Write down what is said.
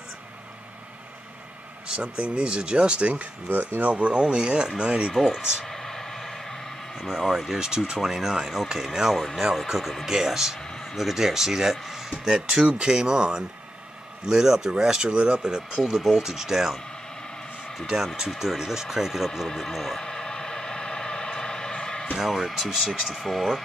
Something needs adjusting, but you know, we're only at 90 volts. All right, there's 229. Okay, now we're cooking with gas. Look at there. See that? That tube came on, lit up, the raster lit up, and it pulled the voltage down. We're down to 230. Let's crank it up a little bit more. Now we're at 264.